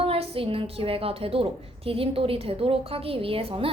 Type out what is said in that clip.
할 수 있는 기회가 되도록, 디딤돌이 되도록 하기 위해서는.